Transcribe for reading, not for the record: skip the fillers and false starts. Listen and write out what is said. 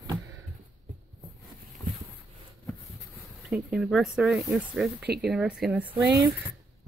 Peak University, Peak University in the sleeve.